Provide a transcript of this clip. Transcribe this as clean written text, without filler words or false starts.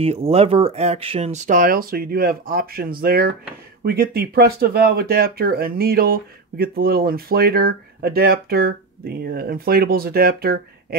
Lever action style, so you do have options there. We get the Prestavalve adapter, a needle, we get the little inflator adapter, the inflatables adapter,